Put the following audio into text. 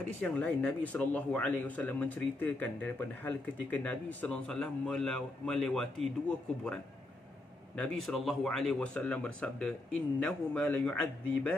Hadis yang lain, Nabi SAW menceritakan daripada hal ketika Nabi SAW melewati dua kuburan. Nabi SAW bersabda, "Innahuma la yu'adziban.